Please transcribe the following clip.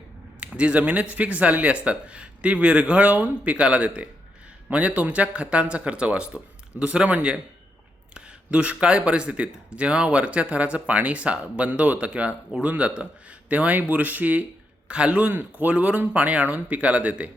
जी जमिनीत फिक्स झालेली असतात ती विरघळवून पिकाला देते, म्हणजे तुमच्या खतांचा खर्च वाचतो. दुसरं म्हणजे दुष्काळी परिस्थितीत जेव्हा वरच्या थराचं पाणी बंद होतं किंवा उडून जातं, तेव्हा ही बुरशी खालून खोलवरून पाणी आणून पिकाला देते.